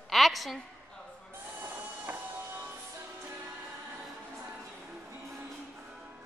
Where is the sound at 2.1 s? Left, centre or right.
Right.